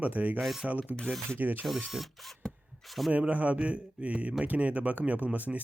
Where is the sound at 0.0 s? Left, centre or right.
Right.